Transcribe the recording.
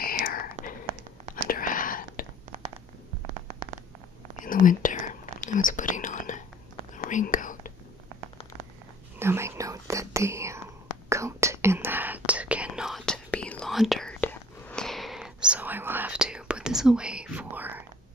Hair under a hat. In the winter, I was putting on a raincoat. Now make note that the coat and that cannot be laundered, so I will have to put this away for